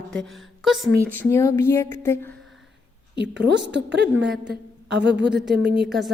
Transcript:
Космічні об'єкти і просто предмети. А ви будете мені казати.